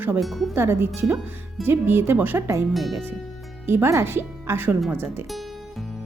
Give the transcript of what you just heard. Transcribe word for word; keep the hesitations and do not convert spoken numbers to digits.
সবাই খুব তাড়া দিচ্ছিল যে বিয়েতে বসার টাইম হয়ে গেছে। এবার আসি আসল মজাতে।